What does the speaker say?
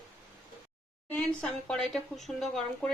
friends, আমি কড়াইটা খুব সুন্দর গরম করে